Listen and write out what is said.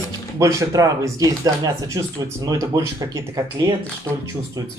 Больше травы, здесь, да, мясо чувствуется, но это больше какие-то котлеты, что ли, чувствуются.